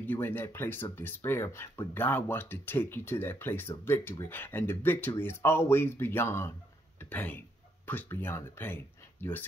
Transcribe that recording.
You in that place of despair, but God wants to take you to that place of victory, and the victory is always beyond the pain. Push beyond the pain. You'll see.